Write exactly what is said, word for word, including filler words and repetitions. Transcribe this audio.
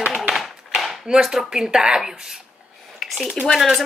Nuestros pintalabios. Sí, y bueno, los